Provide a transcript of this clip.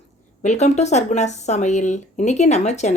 Welcome to Sarguna சமையல். இன்றைக்கி நம்ம சேனல்.